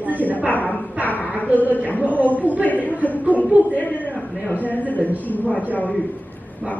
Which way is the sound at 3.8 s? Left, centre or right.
Left.